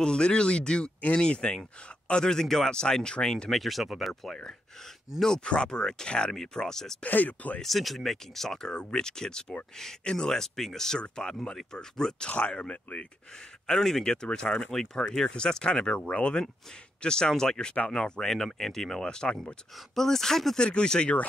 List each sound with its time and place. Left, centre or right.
0.0 s speech: centre
5.4 s speech: centre
7.0 s speech: left
7.6 s speech: centre; by 13.0 s left
13.7 s speech: centre